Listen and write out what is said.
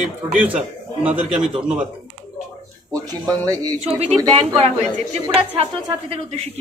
Producer, ওনাদেরকে আমি ধন্যবাদ দিই। পশ্চিমবাংলায় এই ছবিটি ব্যান করা হয়েছে, ত্রিপুরার ছাত্রছাত্রীদের উদ্দেশ্যে কি?